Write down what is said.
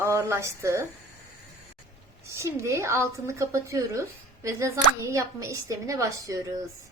Ağırlaştı. Şimdi altını kapatıyoruz ve lazanyayı yapma işlemine başlıyoruz.